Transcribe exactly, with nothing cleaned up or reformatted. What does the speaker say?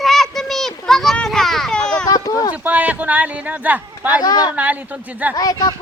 राहा, तुम्ही बघत राहा. अगं काकू. तुमची पायाकून आली ना, जा, पायली भरून आली तुमची, जा. अय काकू.